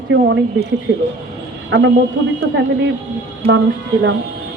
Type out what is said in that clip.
চেয়েও অনেক বেশি ছিল। আমরা মধ্যবিত্ত ফ্যামিলির মানুষ ছিলাম।